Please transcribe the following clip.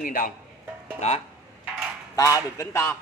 000 đồng. Đó. To, đường kính to.